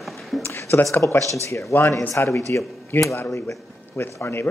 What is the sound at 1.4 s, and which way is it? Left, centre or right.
A man's voice, left.